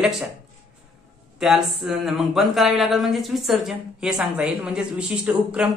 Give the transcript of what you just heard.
लक्षात. त्याला मग बंद करावी लागेल म्हणजेच विसर्जन हे सांगता येईल. म्हणजेच विशिष्ट उपक्रम.